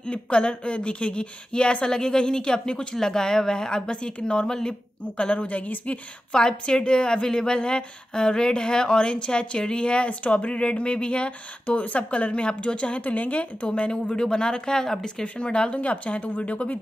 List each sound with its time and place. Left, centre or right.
0.0 s a woman's voice: left
13.0 s speech: left
13.7 s a woman's voice: left
15.2 s speech: left